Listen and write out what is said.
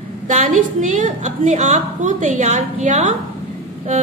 दानिश ने अपने आप को तैयार किया।